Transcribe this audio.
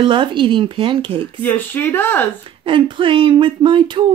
I love eating pancakes. Yes, she does. And playing with my toys.